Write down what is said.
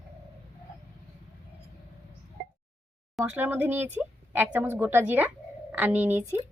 মশলার মধ্যে নিয়েছি 1 চামচ গোটা জিরা আর নিয়ে নিয়েছি।